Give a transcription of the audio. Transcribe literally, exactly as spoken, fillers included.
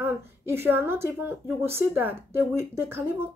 And if you are not even, you will see that they will, they can even.